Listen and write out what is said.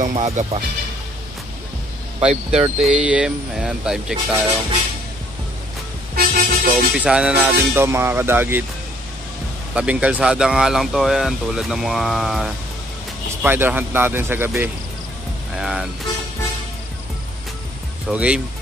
Maaga pa. 5:30 AM. Ayan, time check tayo. So umpisa na natin to mga kadagit. Tabing kalsada nga lang to, ayan, tulad ng mga spider hunt natin sa gabi. Ayan. So game.